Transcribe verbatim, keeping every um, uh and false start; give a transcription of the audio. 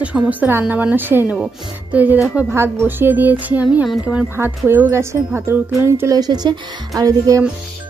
সমস্ত রান্নাবান্না সেরে নেবো। তো এই যে দেখো ভাত বসিয়ে দিয়েছি আমি, এমনকি আমার ভাত হয়েও গেছে, ভাতের উতলানি চলে এসেছে। আর এদিকে।